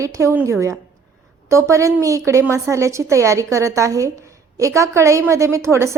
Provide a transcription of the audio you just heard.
ठेवून घेऊया. तोपर्यंत मी इकडे मसाल्याची तयारी करत आहे. एका कढईमध्ये मी थोडंसं